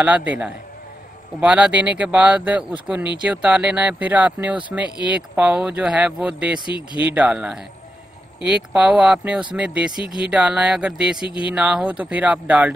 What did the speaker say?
उबाला देना है। उबाला देने के बाद उसको नीचे उतार लेना है। फिर आपने उसमें एक पाव जो है वो देसी घी डालना है। एक पाव आपने उसमें देसी घी डालना है। अगर देसी घी ना हो तो फिर आप डालडा।